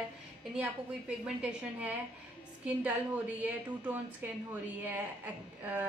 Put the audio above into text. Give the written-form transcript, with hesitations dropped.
यानी आपको कोई पिगमेंटेशन है, स्किन डल हो रही है, to tone skin हो रही है।